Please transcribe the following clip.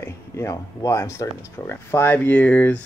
You know, why I'm starting this program. 5 years.